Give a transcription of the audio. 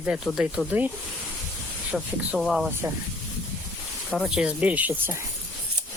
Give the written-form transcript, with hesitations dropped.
Йде туди-туди, щоб фіксувалося. Коротше, збільшиться.